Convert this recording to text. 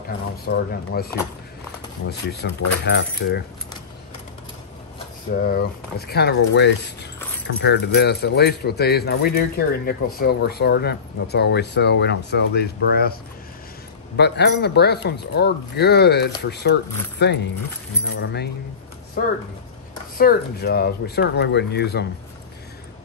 Pin on Sargent unless you simply have to. So it's kind of a waste compared to this, at least with these. Now we do carry nickel silver Sargent. That's all we sell. We don't sell these brass. But having the brass ones are good for certain things, you know what I mean? Certain jobs. We certainly wouldn't use them.